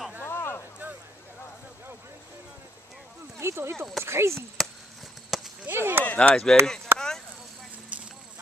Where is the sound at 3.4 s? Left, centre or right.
Right.